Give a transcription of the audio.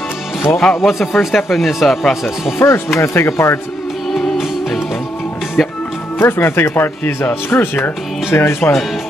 Well, what's the first step in this process? Well, first we're going to take apart. Yep. First, we're going to take apart these screws here. So you just want to.